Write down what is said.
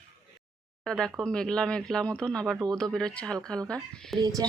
দেখো মেঘলা মেঘলা মতন, আবার রোদও বেরোচ্ছে হালকা হালকা। বেরিয়েছে।